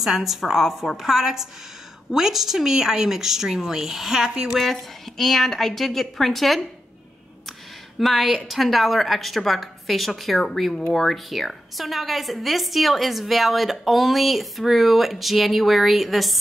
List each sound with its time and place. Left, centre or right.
0.0 s a woman's voice: centre
4.6 s a woman's voice: centre
8.0 s a woman's voice: centre